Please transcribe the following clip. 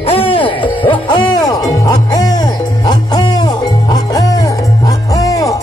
E O O A E A O A E A O.